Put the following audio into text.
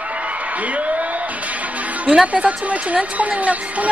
눈앞에서 춤을 추는 초능력 소녀.